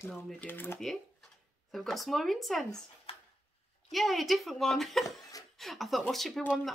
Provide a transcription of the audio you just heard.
Normally do with you. So we've got some more incense. Yay, a different one. I thought, what should be one that